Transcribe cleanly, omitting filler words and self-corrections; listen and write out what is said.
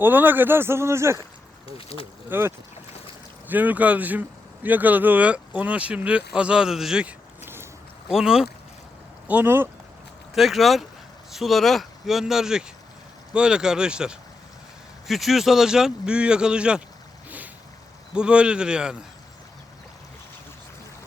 Olana kadar salınacak. Evet. Cemil kardeşim yakaladı ve onu şimdi azat edecek. Onu tekrar sulara gönderecek. Böyle kardeşler. Küçüğü salacaksın, büyüğü yakalayacaksın. Bu böyledir yani.